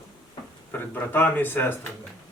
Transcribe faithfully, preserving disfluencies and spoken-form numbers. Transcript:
Перед братами і сестрами.